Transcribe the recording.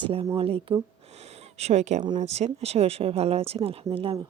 আসসালামু আলাইকুম। সবাই কেমন আছেন? আশা করি সবাই ভালো আছেন। আলহামদুলিল্লাহ, আমি।